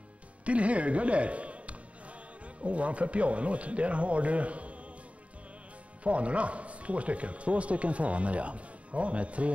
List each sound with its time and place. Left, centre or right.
0.5 s speech: right
6.0 s speech: right